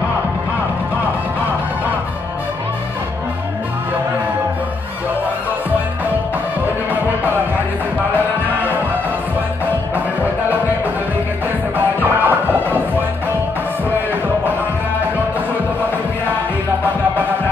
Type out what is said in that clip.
Yo ando suelto. Hoy yo me voy para la calle sin pagar nada. Yo ando suelto. No me importa lo que usted diga, que se vaya. Ando suelto. Suelto pa' matar, yo ando suelto pa' tripear y la pata pa'.